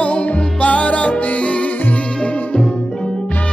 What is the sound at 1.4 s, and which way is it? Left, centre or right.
Music, left.